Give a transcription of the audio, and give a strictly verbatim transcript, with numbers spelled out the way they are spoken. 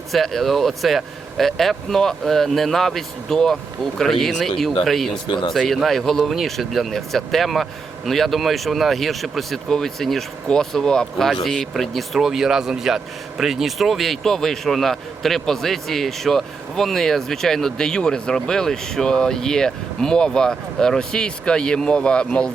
Це, е, оце етно ненависть до України і Да, українства. Це є найголовніше для них. Ця тема. Ну, я думаю, що вона гірше прослідковується, ніж в Косово, Абхазії, Придністров'ї разом взяти. Придністров'я і то вийшло на три позиції, що вони, звичайно, де юре зробили, що є мова російська, є мова молдавська.